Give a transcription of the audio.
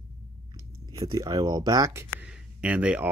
Hit the IOL back, and they